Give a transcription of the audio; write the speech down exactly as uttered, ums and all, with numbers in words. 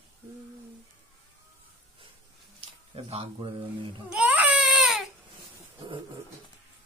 দাগ করে দেবে মেয়েটা।